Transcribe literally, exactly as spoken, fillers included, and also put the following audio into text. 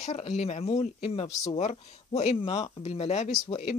اللي معمول إما بالصور وإما بالملابس وإما.